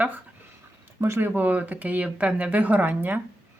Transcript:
Можливо, таке є певне вигорання.